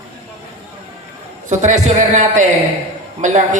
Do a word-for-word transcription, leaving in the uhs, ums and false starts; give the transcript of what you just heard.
So treasurer natin, malaki.